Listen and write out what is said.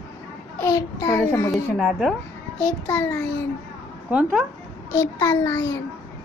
एक था थोड़ा सा मुझे सुना दो। एक था लायन। कौन था? एक था लायन।